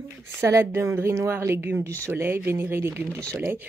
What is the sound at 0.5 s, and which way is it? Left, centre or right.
A woman's voice, right.